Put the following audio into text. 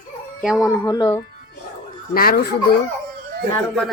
কেমন হলো নাড়ু? শুধু নাড়ু।